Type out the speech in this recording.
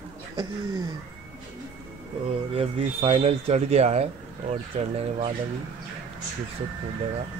और ये अभी फाइनल चढ़ गया है और चढ़ने के बाद अभी फिर से कूदेगा।